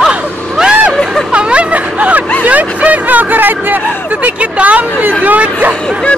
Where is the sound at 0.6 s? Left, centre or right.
Centre.